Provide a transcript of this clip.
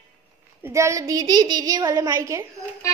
বলে দিদি, দিদি বলে মাইকে।